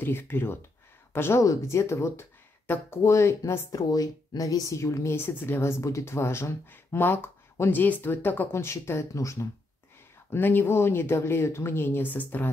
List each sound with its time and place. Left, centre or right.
0.0 s speech: left
1.4 s speech: left
3.7 s speech: left
5.2 s speech: left
10.3 s speech: left